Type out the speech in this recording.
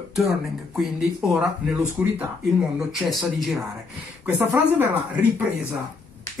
Turning, quindi ora nell'oscurità il mondo cessa di girare. Questa frase verrà ripresa.